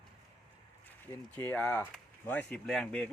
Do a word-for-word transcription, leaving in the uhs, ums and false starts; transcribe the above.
เอ็น เค อาร์ ร้อยสิบแรงเบรก